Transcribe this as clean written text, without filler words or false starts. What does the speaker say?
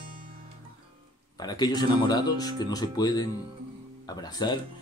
Para aquellos enamorados que no se pueden abrazar.